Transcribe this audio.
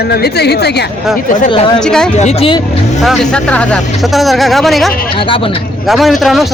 हिचं घ्या, हिचं सरकार. हिची काय? हिची 17,000. 17,000 का? गाभण आहे का? हा, गाभण आहे. गाभण आहे मित्रांनो.